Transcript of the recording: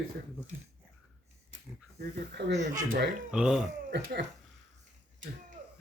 이렇게 카메라 찍어요? 어.